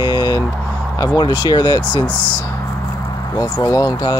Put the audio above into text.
And I've wanted to share that since, well, for a long time.